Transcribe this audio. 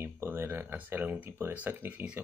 Poder hacer algún tipo de sacrificio.